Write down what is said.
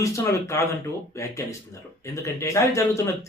ఊహిస్తున్నవి కాదంటూ వ్యాఖ్యానిస్తున్నారు. ఎందుకంటే ఈసారి జరుగుతున్న